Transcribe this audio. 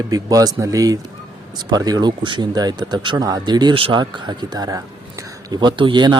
Big ಬಾಸ್ನಲ್ಲಿ ಸ್ಪರ್ಧಿಗಳು ಖುಷಿಯಿಂದ ಇದ್ದ ತಕ್ಷಣ ದಿಢೀರ್ ಶಾಕ್ ಹಾಕಿದ್ದಾರೆ. ಇವತ್ತು.